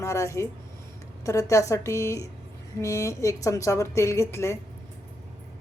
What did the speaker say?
आहे. तर त्यासाठी मी एक चमचाभर तेल घेतले.